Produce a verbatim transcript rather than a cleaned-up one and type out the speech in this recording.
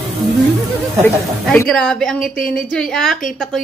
Ay, grabe ang ngiti ni Joy. Ah, kita ko.